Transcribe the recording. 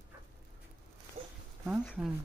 응? 응.